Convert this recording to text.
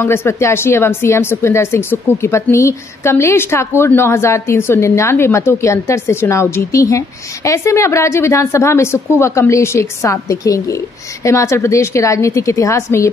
कांग्रेस प्रत्याशी एवं सीएम सुखविंदर सिंह सुक्खू की पत्नी कमलेश ठाकुर 9,399 मतों के अंतर से चुनाव जीती हैं। ऐसे में अब राज्य विधानसभा में सुक्खू व कमलेश एक साथ दिखेंगे। हिमाचल प्रदेश के राजनीतिक इतिहास में ये